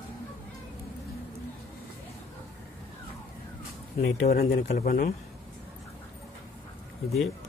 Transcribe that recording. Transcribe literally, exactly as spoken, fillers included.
Negative అనేది దీన్ని కలిపాను. ఇది.